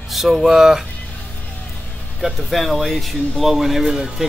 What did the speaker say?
So, got the ventilation blowing everything.